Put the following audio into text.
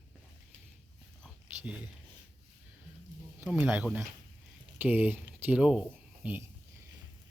โอเค ก็มีหลายคนนะ เกจิโร่นี่